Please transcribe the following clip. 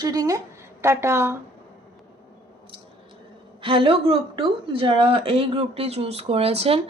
রিডিংয়ে। Tata. Hello group 2, যারা এই গ্রুপটি চুজ করেছেন।